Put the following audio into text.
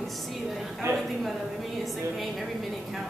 See, like, I don't think about that. I mean, it's a game. Every minute counts.